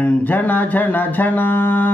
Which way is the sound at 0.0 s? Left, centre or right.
Left.